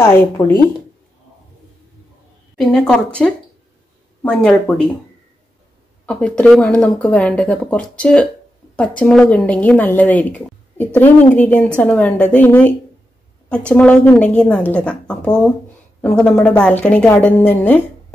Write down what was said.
കായപ്പൊടി, പിന്നെ കുറച്ച് മഞ്ഞൾപ്പൊടി. അപ്പോൾ ഇത്രയുമാണ് നമുക്ക് വേണ്ടത്. അപ്പോൾ കുറച്ച് പച്ചമുളക് ഉണ്ടെങ്കിൽ നല്ലതായിരിക്കും. ഇത്രയും ഇൻഗ്രീഡിയൻസ് ആണ് വേണ്ടത്. ഇനി പച്ചമുളക് ഉണ്ടെങ്കിൽ നല്ലതാണ്. അപ്പോൾ നമുക്ക് നമ്മുടെ ബാൽക്കണി ഗാർഡനിൽ തന്നെ